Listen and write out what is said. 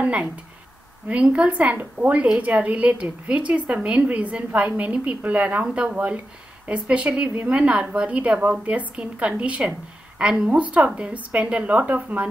Night. Wrinkles and old age are related, which is the main reason why many people around the world, especially women, are worried about their skin condition, and most of them spend a lot of money.